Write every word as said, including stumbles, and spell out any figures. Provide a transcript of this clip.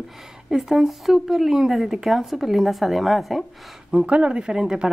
Están súper lindas y te quedan súper lindas además, ¿eh? Un color diferente para